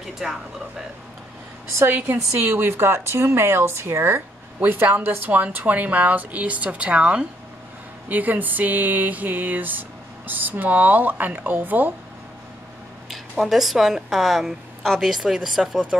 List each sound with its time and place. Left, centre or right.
0.2 s speech: centre
1.9 s a sound: right
2.5 s speech: right
4.6 s a woman's voice: right
8.1 s a sound: right
13.1 s a woman's voice: centre